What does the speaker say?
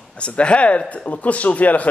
אז ער דערהערט אלוקות שלפי ערך.